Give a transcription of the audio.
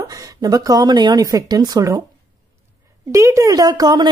நம்ம common ion எஃபெக்ட்னு சொல்றோம். டீடைல்டா common.